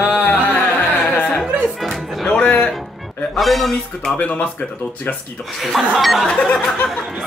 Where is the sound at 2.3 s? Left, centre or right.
Left.